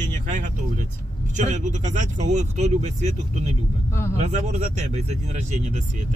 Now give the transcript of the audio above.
Хай готовлять. Причому я буду казати, кого, хто любить Свету, хто не любить. Ага. Разговор за тебе і за день рождения до Светы.